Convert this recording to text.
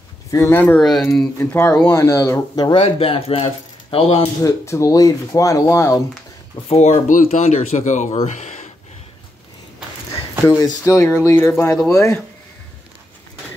If you remember in part one, the red Backdraft held on to the lead for quite a while before Blue Thunder took over, who is still your leader, by the way.